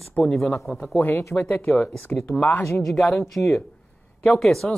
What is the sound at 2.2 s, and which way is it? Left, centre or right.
Speech, left.